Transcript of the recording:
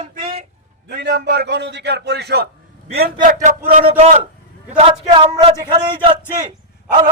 BNP, 2 নম্বর গণ অধিকার পরিষদ। বিএনপি একটা পুরানো দল, কিন্তু আজকে আমরা যেখানেই যাচ্ছি।